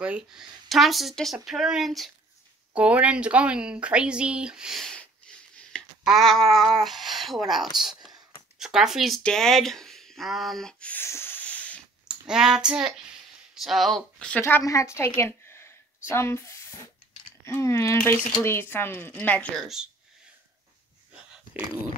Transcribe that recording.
Thomas's disappearance. Gordon's going crazy. What else? Scruffy's dead. That's it. So Sir Topham Hatt's taken some, basically some measures.